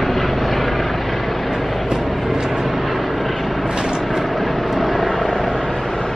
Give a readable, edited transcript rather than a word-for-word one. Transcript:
(no speech)